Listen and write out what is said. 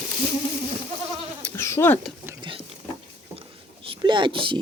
Що там таке? Сплять всі.